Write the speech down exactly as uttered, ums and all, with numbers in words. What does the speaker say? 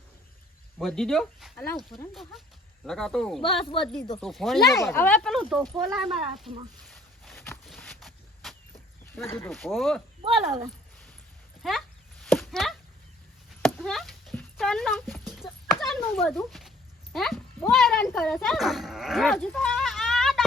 બધી દો. અલા, ઉપર ને ડોહા. લગા તો. બસ, બધી દો. તો ફોન લાય હવે પેલું ધોકો લાય મારા હાથમાં. શું ધોકો? બોલ હવે. હે હે હે, ચન્નું ચન્નું બધું હે બહુ હેરાન કરે છે હે ને? જો હજુ તો આ આ.